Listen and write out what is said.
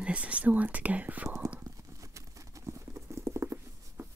This is the one to go for.